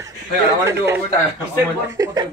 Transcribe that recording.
Hang on, I want to do it one more time. You said one, okay.